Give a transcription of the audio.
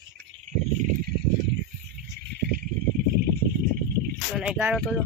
અને ગારો તો.